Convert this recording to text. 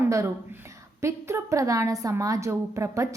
ಪಿತೃಪ್ರಧಾನ ಸಮಾಜವು ಪ್ರಪಂಚ.